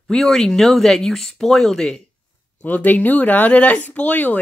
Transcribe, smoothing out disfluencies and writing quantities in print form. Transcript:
We already know that you spoiled it. Well, if they knew it, how did I spoil